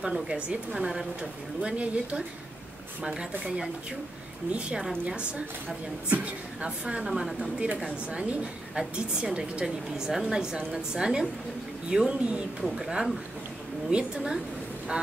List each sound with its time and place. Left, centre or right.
0.0 s a woman's voice: centre
4.5 s speech: right
6.0 s speech: right
6.6 s speech: right
7.1 s a woman's voice: centre
7.6 s a woman's voice: right
12.6 s speech: centre
13.8 s a woman's voice: centre